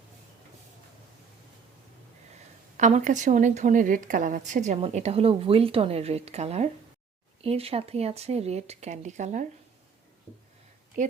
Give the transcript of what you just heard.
আমার কাছে অনেক ধরনের রেড কালার আছে, যেমন এটা হলো উইলটনের রেড কালার, এর সাথেই আছে red candy colour.